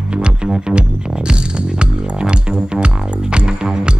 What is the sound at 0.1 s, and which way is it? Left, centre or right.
Music, right.